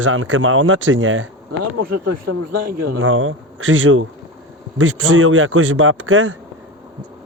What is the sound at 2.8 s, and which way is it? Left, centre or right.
Speech, right.